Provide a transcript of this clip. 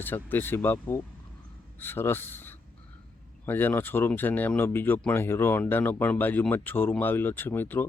શક્તિસિંહ બાપુ, સરસ મજાનો શોરૂમ છે ને એમનો બીજો પણ હીરો હોન્ડાનો પણ બાજુમાં જ શોરૂમ આવેલો છે મિત્રો.